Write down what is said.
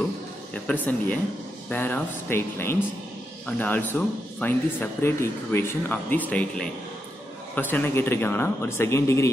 Represent a pair of straight lines and also find the separate equation of the straight line. First என்ன கேட்டிருக்காங்கன்னா, ஒரு second degree.